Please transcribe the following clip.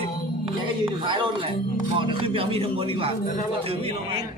แกก็ยืนอยู่ท้ายรถแหละบอกเดี๋ยวขึ้นไปเอามีดข้างบนดีกว่าก็ถือมีดลงมา